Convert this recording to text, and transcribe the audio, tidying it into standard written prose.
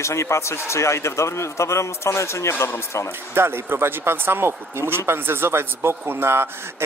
Kieszeni patrzeć, czy ja idę w dobrą stronę, czy nie w dobrą stronę. Dalej prowadzi pan samochód. Nie musi pan zezować z boku na